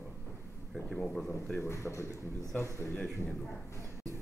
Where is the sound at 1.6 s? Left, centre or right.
Left.